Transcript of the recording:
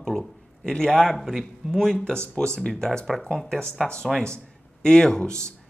Ele abre muitas possibilidades para contestações, erros.